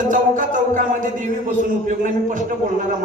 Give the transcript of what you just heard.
चौका चौकामध्ये देवी बसून उपयोग नाही. मी स्पष्ट बोलणारा.